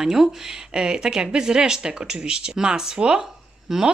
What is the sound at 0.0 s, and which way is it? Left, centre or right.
Speech, centre.